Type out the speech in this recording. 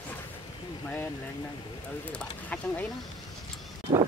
មែនលែងហ្នឹងឪគេបាក់ខាច់ហ្នឹងអីណា។